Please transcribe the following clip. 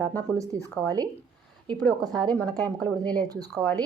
తర్వాత పులుసు తీసుకోవాలి. ఇప్పుడు ఒకసారి మునక్కాయ ముక్కలు ఉడికినాయో చూసుకోవాలి.